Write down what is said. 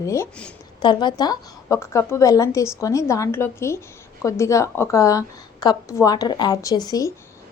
తర్వాత ఒక కప్పు బెల్లం తీసుకొని దాంట్లోకి కొద్దిగా ఒక cup water add చేసి.